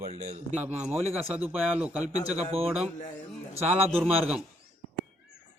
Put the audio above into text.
మౌలిక సదుపాయాలు కల్పించకపోవడం చాలా దుర్మార్గం.